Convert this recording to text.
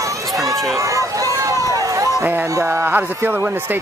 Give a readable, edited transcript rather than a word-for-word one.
That's pretty much it. And how does it feel to win the state